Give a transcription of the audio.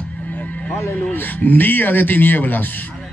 Aleluya. Día de tinieblas.